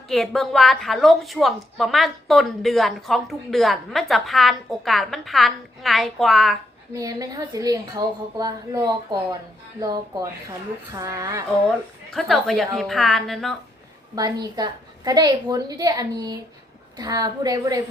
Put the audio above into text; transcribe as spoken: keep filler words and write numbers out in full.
เกตเบิ่งว่าถ้าลงช่วงประมาณต้นเดือนของทุกเดือน มันจะผ่านโอกาสมันผ่านง่ายกว่า แม่แม่นเฮาสิเลี้ยงเขาเขาก็ว่ารอก่อน รอก่อนค่ะลูกค้า อ๋อเขาเจ้าก็อยากให้ผ่านนะเนาะ บานี้ก็ก็ได้ผลอยู่เด้อันนี้ ถ้าผู้ใดบ่ได้